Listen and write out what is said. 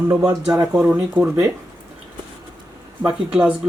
ধন্যবাদ, যারা করনি করবে। বাকি ক্লাসগুলো।